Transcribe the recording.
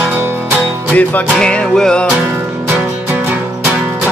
If I can't, well,